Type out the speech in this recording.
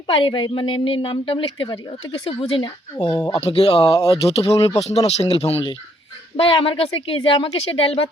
পারি ভাই, মানে এমনি নাম টাম লিখতে পারি, অত কিছু বুঝি না। ও, আপনাকে যৌথ ফ্যামিলি পছন্দ না সিঙ্গেল ফ্যামিলি? ভাই আমার কাছে কি যে আমাকে সে ডাল ভাত।